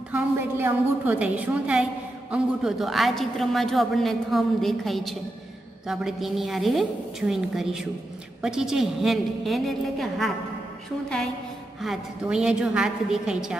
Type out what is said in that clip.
Thumb એટલે અંગૂઠો થાય. શું થાય? અંગૂઠો. તો આ ચિત્રમાં જો આપણને થંબ દેખાય છે, તો આપણે તેની હારે જોઈન કરીશું. પછી છે હેન્ડ. હેન્ડ એટલે કે હાથ. શું થાય? હાથ. તો અહીંયા જો હાથ દેખાય છે.